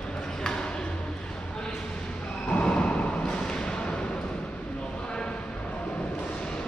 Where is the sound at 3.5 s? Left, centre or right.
Left.